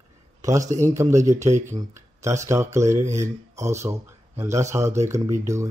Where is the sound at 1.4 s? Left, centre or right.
Right.